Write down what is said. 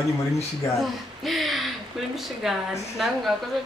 Muri Michigan. Muri Michigan. Namwe mwakoze.